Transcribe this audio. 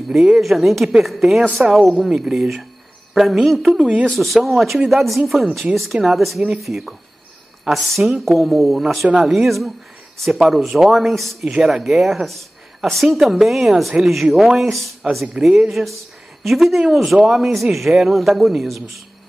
Igreja, nem que pertença a alguma igreja. Para mim, tudo isso são atividades infantis que nada significam. Assim como o nacionalismo separa os homens e gera guerras, assim também as religiões, as igrejas, dividem os homens e geram antagonismos.